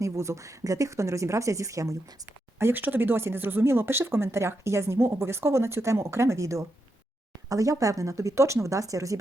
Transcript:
Вузол для тих, хто не розібрався зі схемою. А якщо тобі досі не зрозуміло, пиши в коментарях, і я зніму обов'язково на цю тему окреме відео. Але я впевнена, тобі точно вдасться розібратися.